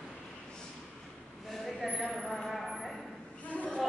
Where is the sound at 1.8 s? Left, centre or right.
Centre.